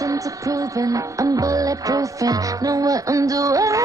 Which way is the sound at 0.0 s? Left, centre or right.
Right.